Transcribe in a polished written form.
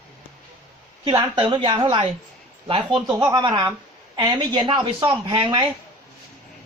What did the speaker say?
ที่ร้านเติมน้ำยาเท่าไหร่ หลายคนส่งข้อความมาถาม แอร์ไม่เย็นถ้าเอาไปซ่อมแพงไหม